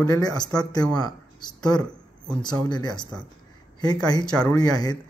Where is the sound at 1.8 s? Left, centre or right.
Centre.